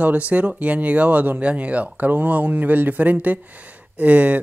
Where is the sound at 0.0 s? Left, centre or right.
Right.